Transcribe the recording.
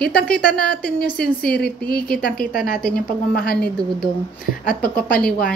Kitang-kita natin yung sincerity, kitang-kita natin yung pagmamahal ni Dudong at pagpapaliwanag.